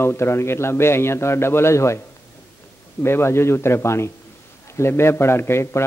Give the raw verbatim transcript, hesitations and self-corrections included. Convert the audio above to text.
ઉતરવાનું, કેટલા બે, અહીંયા તો ડબલ જ હોય, બે બાજુ જ ઉતરે પાણી, એટલે બે પડાર કે એક પડાર.